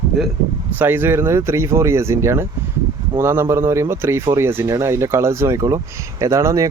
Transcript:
ഇത് സൈസ് വരുന്നത് 3-4 ഇയേഴ്സിന്റെയാണ്. മൂന്നാം നമ്പർ എന്ന് പറയുമ്പോൾ 3-4 ഇയേഴ്സിന്റെയാണ്. അതിന്റെ കളേഴ്സ് നോക്കിക്കോളൂ. ഏതാണോ.